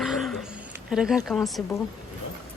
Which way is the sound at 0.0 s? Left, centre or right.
Centre.